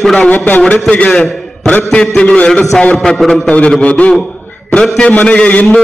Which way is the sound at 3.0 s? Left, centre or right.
Centre.